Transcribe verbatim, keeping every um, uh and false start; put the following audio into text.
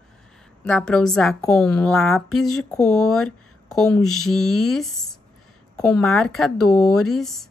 Dá pra usar com lápis de cor, com giz, com marcadores.